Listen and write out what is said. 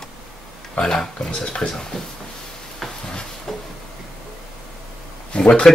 Voilà comment ça se présente. On voit très